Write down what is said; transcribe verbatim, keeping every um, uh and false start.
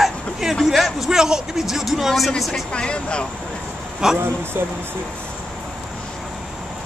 You can't do that because we're a whole. Give me Deuteronomy seven six. My hand though. Huh? Deuteronomy seven six.